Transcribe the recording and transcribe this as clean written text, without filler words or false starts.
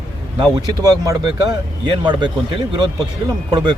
ನಾವು ಉಚಿತವಾಗಿ ಮಾಡಬೇಕಾ, ಏನು ಮಾಡಬೇಕು ಅಂತೇಳಿ ವಿರೋಧ ಪಕ್ಷಗಳು ನಮ್ಗೆ ಕೊಡಬೇಕು.